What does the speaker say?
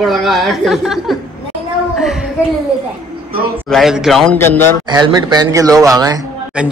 Guys ground के अंदर helmet पहन के लोग आ गए।